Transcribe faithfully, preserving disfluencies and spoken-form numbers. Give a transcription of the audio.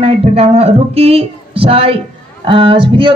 ஆயிட்டு இருக்காங்க. ருக்கி சாய். பிசியோ.